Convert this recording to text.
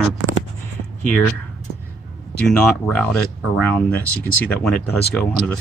Here, do not route it around this. You can see that when it does go onto the